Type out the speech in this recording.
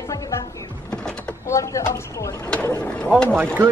It's like a vacuum. Or like the aux cord. Oh my goodness.